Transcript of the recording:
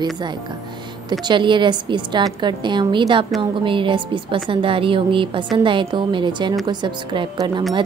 ज़ायका। तो चलिए recipe start करते हैं। उम्मीद आप लोगों को मेरी रेसिपीज़ पसंद आ रही होंगी। पसंद आए तो मेरे चैनल को सब्सक्राइब करना मत।